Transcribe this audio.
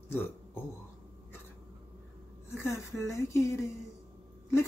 Look, oh, look how flaky it is. Look.